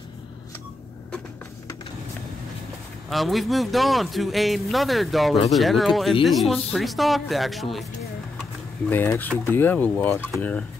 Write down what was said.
We've moved on to another Dollar General, and this one's pretty stocked, actually. They actually do have a lot here.